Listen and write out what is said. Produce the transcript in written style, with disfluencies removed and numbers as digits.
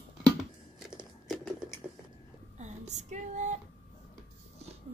Unscrew it.